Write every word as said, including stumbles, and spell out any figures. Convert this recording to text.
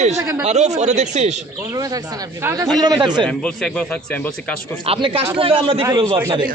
মারুফ, ওরে দেখছিস? কোন রুমে থাকছেন? আমি বলছি একবার থাকছি, আমি বলছি কাজ করছি। আপনি কাজ করলে আমরা দেখে ফেলবো আপনাদের।